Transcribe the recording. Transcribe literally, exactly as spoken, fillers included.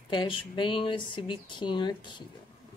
Fecho bem esse biquinho aqui, ó.